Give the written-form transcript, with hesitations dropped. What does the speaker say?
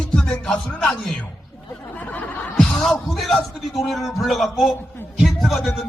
히트된 가수는 아니에요. 다 후배 가수들이 노래를 불러갖고 히트가 됐는데.